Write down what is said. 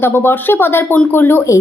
বর্ষে পদার্পণ করল এই।